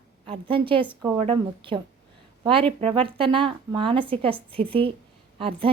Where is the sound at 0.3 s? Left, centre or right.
Right.